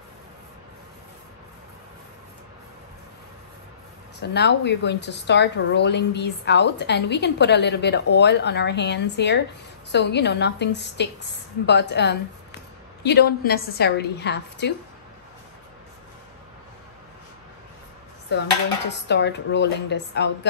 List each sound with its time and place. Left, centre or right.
4.2 s a woman's voice: left
18.3 s a woman's voice: left